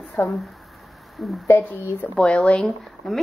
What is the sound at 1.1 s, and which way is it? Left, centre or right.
Speech, centre.